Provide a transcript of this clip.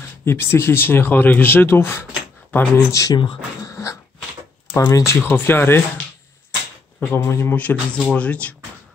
i psychicznie chorych Żydów. Pamięć ich ofiary, którą oni musieli złożyć.